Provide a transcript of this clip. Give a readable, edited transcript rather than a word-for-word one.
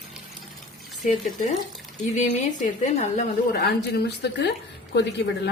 சேர்த்துட்டு இதையுமே சேர்த்து நல்லா வந்து ஒரு 5 நிமிஷத்துக்கு கொதிக்க விடலாம்.